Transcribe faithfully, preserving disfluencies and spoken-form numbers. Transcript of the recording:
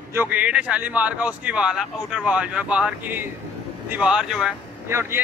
जो गेट है शालीमार का उसकी वाल है, आउटर वाल जो है, बाहर की दीवार जो है ये। और ये।